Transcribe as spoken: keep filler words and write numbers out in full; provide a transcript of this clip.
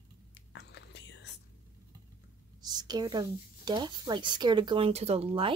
I'm confused. Scared of death? Like scared of going to the light?